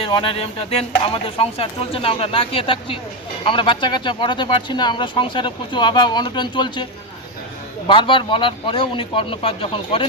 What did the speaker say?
অনারিয়ামটা দেন, আমাদের সংসার চলছে না, আমরা না খেয়ে থাকছি, আমরা বাচ্চা কাচ্চা পড়াতে পারছি না, আমরা সংসারে প্রচুর অভাব অনটন চলছে। বারবার বলার পরেও উনি কর্ণপাত যখন করেন।